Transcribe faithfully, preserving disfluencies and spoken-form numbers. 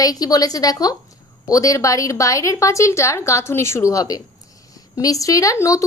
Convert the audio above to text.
কি বলেছে দেখো, ওদের বাড়ির বাইরের পাঁচিলটার গাঁথুনি শুরু হবে, মিস্ত্রিরা নতুন।